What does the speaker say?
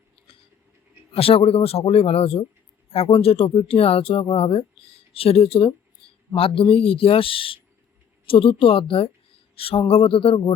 আশা করি তোমরা সকলেই ভালো আছো। এখন যে টপিকটি নিয়ে আলোচনা করা হবে সেটি হচ্ছে মাধ্যমিক ইতিহাস চতুর্থ অধ্যায় সংঘবদ্ধতার।